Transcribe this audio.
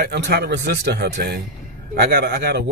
I'm tired of resisting her, team. I gotta.